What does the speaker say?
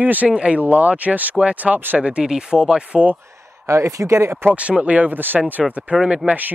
Using a larger square tarp, say the DD 4x4, if you get it approximately over the center of the pyramid mesh,